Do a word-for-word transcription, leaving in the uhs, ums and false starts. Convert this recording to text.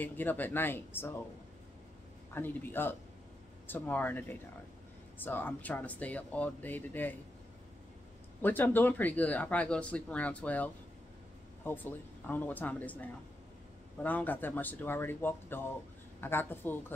Get up at night, so I need to be up tomorrow in the daytime. So I'm trying to stay up all day today, which I'm doing pretty good. I probably go to sleep around twelve, hopefully. I don't know what time it is now, but I don't got that much to do. I already walked the dog. I got the food cooked.